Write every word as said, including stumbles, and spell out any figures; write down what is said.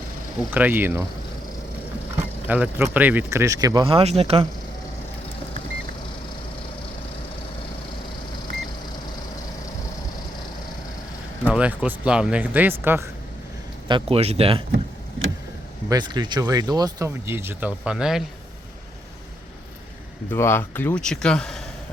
Україну. Електропривід кришки багажника. На легкосплавних дисках. Також йде безключовий доступ, digital панель, два ключика.